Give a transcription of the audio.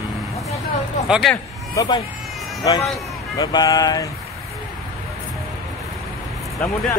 Okay, bye-bye. Bye. Bye-bye. Lamu dia.